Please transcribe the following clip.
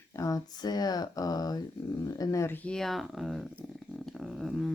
Це енергія.